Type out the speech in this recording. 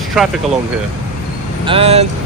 Traffic along here. And